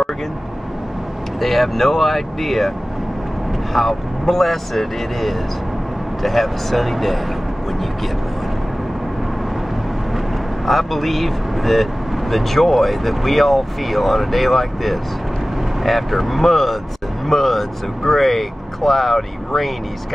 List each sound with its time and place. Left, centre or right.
1.4 s speech: centre
3.7 s speech: centre
10.1 s speech: centre